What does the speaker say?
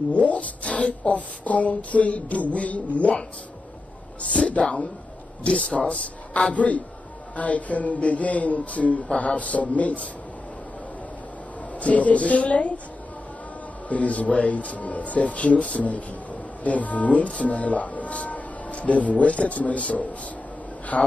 What type of country do we want? Sit down, discuss, agree. I can begin to perhaps submit to your Is it too position. late? It is way too late. They've killed too many people. They've ruined too many lives. They've wasted too many souls. How